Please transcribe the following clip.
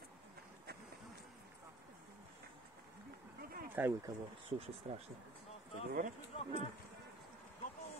Daj łyka, bo suszy strasznie. Chcesz browara?